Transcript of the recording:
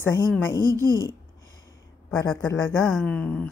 Sahing maigi para talagang